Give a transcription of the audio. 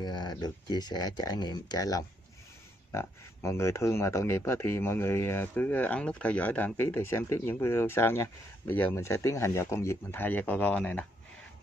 Được chia sẻ trải nghiệm trải lòng. Đó. Mọi người thương mà tội nghiệp thì mọi người cứ ấn nút theo dõi đăng ký để xem tiếp những video sau nha. Bây giờ mình sẽ tiến hành vào công việc mình thay dây co này nè.